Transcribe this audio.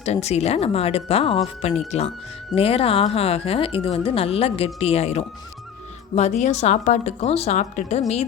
கன்சிஸ்டன்சியில் நம்ம அடுப்பை ஆஃப் பண்ணிக்கலாம். நேரம் ஆக ஆக இது வந்து நல்லா கெட்டியாயிரும். மதியம் சாப்பாட்டுக்கும் சாப்பிட்டுட்டு மீத.